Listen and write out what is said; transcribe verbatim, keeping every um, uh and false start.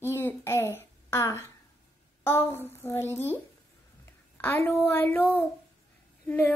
Il est à Orly. Allô, allô, le.